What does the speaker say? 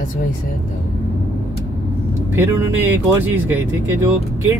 That's what he said though. फिर उन्होंने एक और चीज़ कही थी कि जो किड।